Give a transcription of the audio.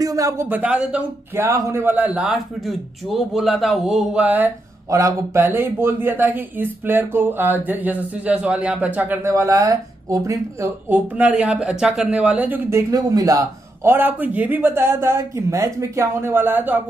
Video में आपको बता देता हूं क्या होने वाला है। लास्ट वीडियो जो बोला था वो हुआ है और आपको पहले ही बोल दिया था कि इस प्लेयर को यशस्वी जायसवाल यहाँ पे अच्छा करने वाला है, ओपनर यहाँ पे अच्छा करने वाले हैं, जो कि देखने को मिला। और आपको ये भी बताया था कि मैच में क्या होने वाला है, तो आपको।